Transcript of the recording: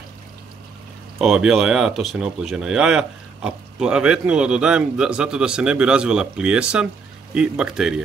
Ova bijela jaja, to su neoplođena jaja, a plavetnilo dodajem zato da se ne bi razvila plijesan i bakterije.